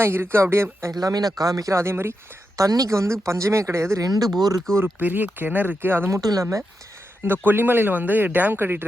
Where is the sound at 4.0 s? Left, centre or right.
Right.